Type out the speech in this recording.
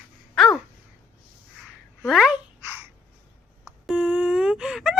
เอ้า ไว้